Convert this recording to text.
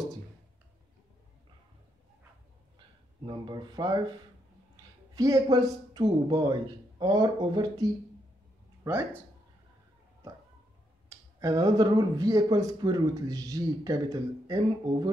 Number 5, V equals 2 pi r over t, right? طيب، and another rule, V equals square root G capital M over.